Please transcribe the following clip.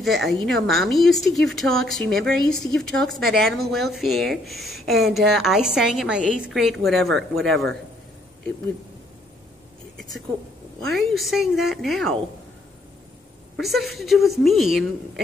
You know, Mommy used to give talks. Remember, I used to give talks about animal welfare? And I sang at my 8th grade, whatever, whatever. It's like, well, why are you saying that now? What does that have to do with me? And